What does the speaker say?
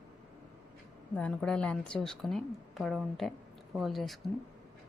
దాన్ని కూడా లెంత్ చూసుకుని పొడవు ఉంటే ఫోల్డ్ చేసుకుని.